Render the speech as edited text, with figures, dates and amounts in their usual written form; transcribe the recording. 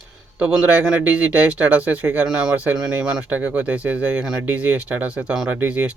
তো বন্ধুরা, এখানে ডিজিটা স্টার্ট আছে, সেই কারণে আমার সেলম্যান এই মানুষটাকে কইতেছে যে এখানে ডিজি স্টার্ট আছে, তো আমরা ডিজি।